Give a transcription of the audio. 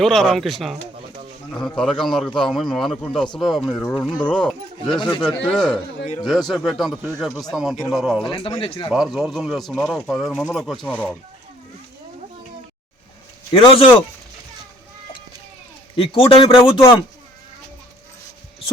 ఎవరా రామకృష్ణ? తలకాయలు నరుకుతాము మేము అనుకుంటే అసలు మీరు ఉండరు, జేసీ పెట్టి అంత పీకేపిస్తామంటున్నారు వాళ్ళు. బాగా జోరుజోరు చేస్తున్నారు. ఒక 15 మందిలోకి వచ్చినారు వాళ్ళు. ఈరోజు ఈ కూటమి ప్రభుత్వం.